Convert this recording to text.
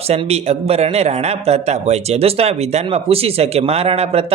Option B Akbar અને રાણા પ્રતાપ હોય છે. દોસ્તો, આ વિધાનમાં પૂછી શકે મહારાણા પ્રતાપ.